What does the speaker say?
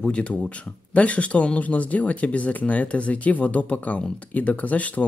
Будет лучше. Дальше, что вам нужно сделать обязательно, это зайти в Adobe аккаунт и доказать, что вам